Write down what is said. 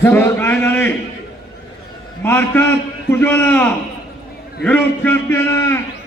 काय झाले? Marta पुजोला Europe champion आहे.